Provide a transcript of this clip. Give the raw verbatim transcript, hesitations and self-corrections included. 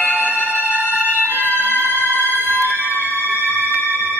(no speech)